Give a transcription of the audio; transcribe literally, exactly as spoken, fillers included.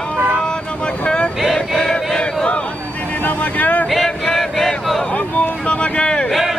ನಮಗೆ, ನಂದಿನಿ ನಮಗೆ, ಅಮೂಲ್ ನಮಗೆ.